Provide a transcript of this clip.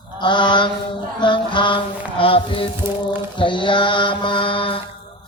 ตัง สังฆัง อภิปูชยามะ